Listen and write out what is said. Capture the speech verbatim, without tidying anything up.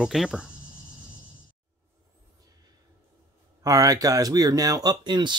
Camper. All right, guys, we are now up in.